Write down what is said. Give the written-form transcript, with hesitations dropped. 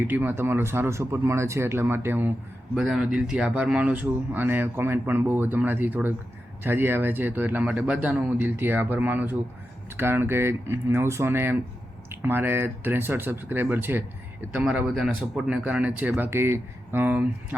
યુટ્યુબમાં તમારો સારો સપોર્ટ મળે છે, એટલા માટે હું બધાનો દિલથી આભાર માનું છું. અને કોમેન્ટ પણ બહુ હમણાંથી થોડીક ઝાઝી આવે છે, તો એટલા માટે બધાનો હું દિલથી આભાર માનું છું, કારણ કે 900 ને મારે 63 સબસ્ક્રાઈબર છે એ તમારા બધાના સપોર્ટને કારણે જ છે. બાકી.